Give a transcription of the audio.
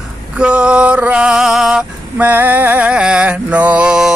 Gora mehno.